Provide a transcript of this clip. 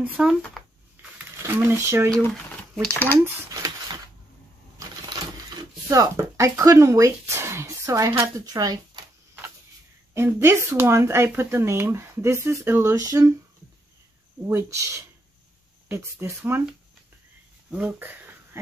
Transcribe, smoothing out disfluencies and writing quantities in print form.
Some. I'm going to show you which ones. So I couldn't wait, so I had to try. In this one, I put the name. This is Illusion, which it's this one. Look, I